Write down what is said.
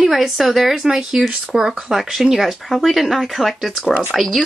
Anyway, so there's my huge squirrel collection. You guys probably didn't know I collected squirrels. I used